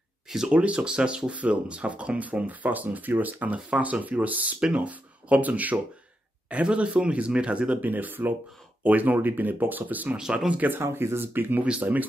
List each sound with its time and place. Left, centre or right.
0.5 s speech: right
7.8 s speech: right
10.8 s speech: right
11.3 s speech: right